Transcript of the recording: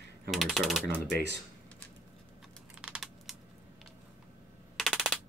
And we're going to start working on the base.